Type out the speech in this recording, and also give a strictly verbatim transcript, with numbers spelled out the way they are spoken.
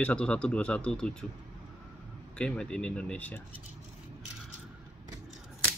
satu satu dua satu tujuh. Oke, made in Indonesia.